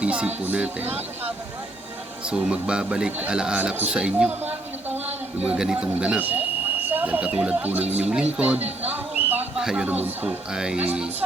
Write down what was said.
Po natin. So magbabalik alaala po sa inyo yung mga ganitong ganap. Dahil katulad po ng inyong lingkod, tayo naman po ay